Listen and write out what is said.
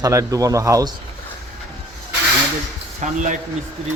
Sunlight ডুবানো house. আমাদের Sunlight মিস্ত্রি।